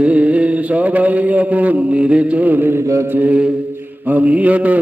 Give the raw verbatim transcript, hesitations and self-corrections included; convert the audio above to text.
সবাই আপন নিরে চলে গেছে, আমিও তো।